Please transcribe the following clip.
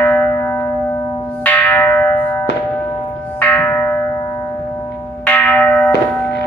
(no speech)